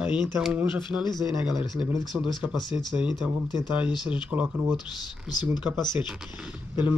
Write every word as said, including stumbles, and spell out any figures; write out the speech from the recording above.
Aí então um já finalizei, né, galera? Lembrando que são dois capacetes aí, então vamos tentar aí se a gente coloca no outro, no segundo capacete. Pelo